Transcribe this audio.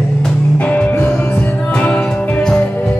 Losing all your faith.